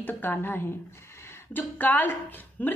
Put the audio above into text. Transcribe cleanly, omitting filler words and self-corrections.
तो कान्हा है, जो काल।